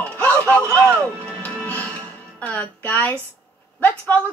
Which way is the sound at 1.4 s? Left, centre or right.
Left.